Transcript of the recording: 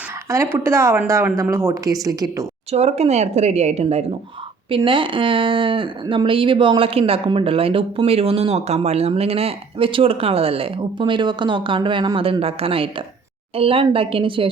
അങ്ങനെ പുട്ട് താവണ്ട നമ്മൾ ഹോട്ട് കേസിലേക്ക് ഇട്ടു. ചോറൊക്കെ നേരത്തെ റെഡി ആയിട്ടുണ്ടായിരുന്നു. പിന്നെ നമ്മൾ ഈ വിഭവങ്ങളൊക്കെ ഉണ്ടാക്കുമ്പോണ്ടല്ലോ അതിന്റെ ഉപ്പും എരിവൊന്നും നോക്കാൻ പാടില്ല. നമ്മളിങ്ങനെ വെച്ച് കൊടുക്കാനുള്ളതല്ലേ, ഉപ്പും എരിവൊക്കെ നോക്കാണ്ട് വേണം അത് ഉണ്ടാക്കാനായിട്ട്. എല്ലാം ഉണ്ടാക്കിയതിന് ശേഷം.